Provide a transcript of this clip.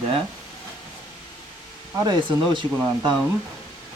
이제 아래에서 넣으시고 난 다음.